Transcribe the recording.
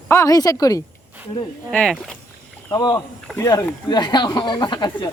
ও সেই সাইড করি। হ্যাঁ।